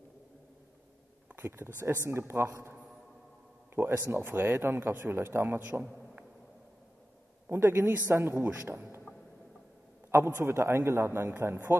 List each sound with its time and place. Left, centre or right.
1.3 s a man's voice: right
3.7 s a man's voice: right
7.4 s a man's voice: right
10.1 s a man's voice: right